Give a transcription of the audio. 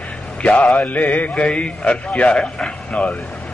क्या ले गई, अर्ज किया है। नवाज़।